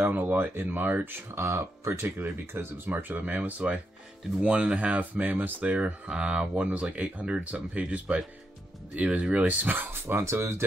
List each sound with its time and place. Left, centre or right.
0.0 s speech: right
1.3 s speech: right
2.9 s speech: right
9.8 s speech: right